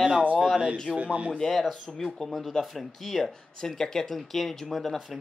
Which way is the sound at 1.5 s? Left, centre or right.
Centre.